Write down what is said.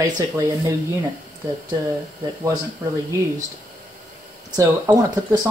Basically a new unit that wasn't really used. So I want to put this